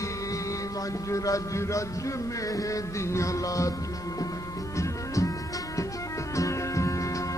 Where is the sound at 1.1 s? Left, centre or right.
Left.